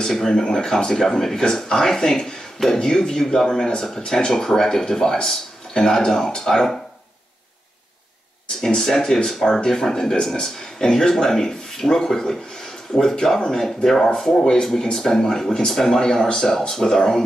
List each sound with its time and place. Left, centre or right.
0.0 s speech: centre
8.5 s speech: centre
13.6 s speech: centre